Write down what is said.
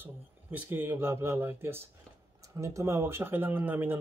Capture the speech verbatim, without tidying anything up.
So, whiskey, blah blah like this. And then tumawag siya, kailangan namin ng